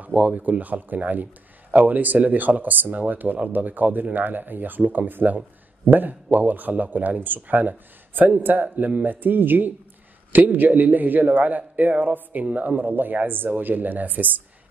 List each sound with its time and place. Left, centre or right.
0.0 s a man's voice: right